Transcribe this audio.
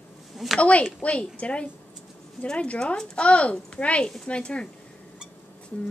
Okay. Oh wait, wait. Did I draw it? Oh, right. It's my turn.